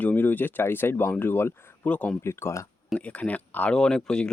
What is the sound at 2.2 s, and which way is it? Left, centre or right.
Speech, left.